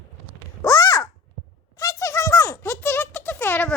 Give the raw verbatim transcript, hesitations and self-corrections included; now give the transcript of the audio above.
오! 탈출 성공! 배지를 획득했어요, 여러분.